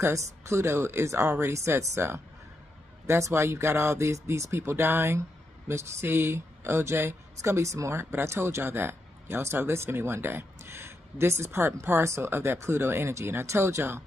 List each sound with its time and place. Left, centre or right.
0.0 s speech: right